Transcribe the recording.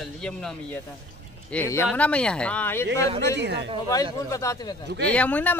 यमुना मैया था। ये यमुना मैया है। हाँ, ये यमुना जी है। मोबाइल फोन बताते हुए। ये यमुना।